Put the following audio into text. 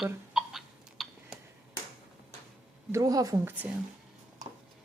Друга функція.